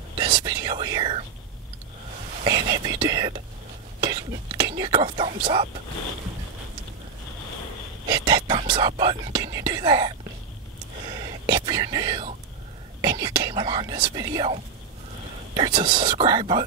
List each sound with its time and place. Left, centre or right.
0.2 s speech: centre
2.4 s speech: centre
8.1 s speech: centre
11.1 s whispering: centre
13.0 s speech: centre